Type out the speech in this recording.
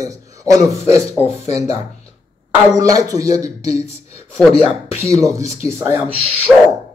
On a first offender. I would like to hear the dates for the appeal of this case. I am sure.